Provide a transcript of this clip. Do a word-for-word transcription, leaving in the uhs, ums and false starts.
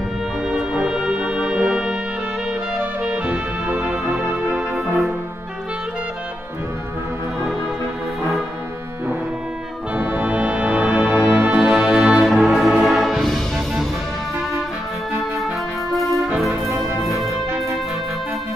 (no speech)